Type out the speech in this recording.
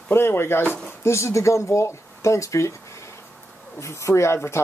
But anyway, guys, this is the GunVault. Thanks, Pete. Free advertising.